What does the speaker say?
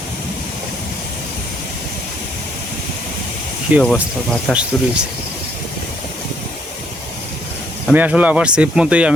কি অবস্থা, বাতাস শুরু হয়েছে। আমি আসলে আবার সেফ মতোই আমি।